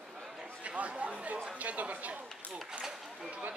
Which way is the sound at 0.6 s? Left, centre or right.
Right.